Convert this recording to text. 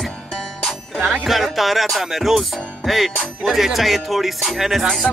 करता रहता मैं रोज। ए, मुझे चाहिए थोड़ी सी हेनेसी।